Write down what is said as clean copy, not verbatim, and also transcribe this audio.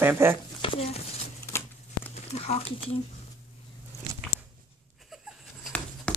Fan pack? Yeah. The hockey team.